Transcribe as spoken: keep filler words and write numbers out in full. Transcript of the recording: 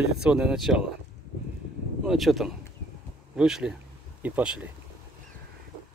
Традиционное начало. Ну а что там? Вышли и пошли.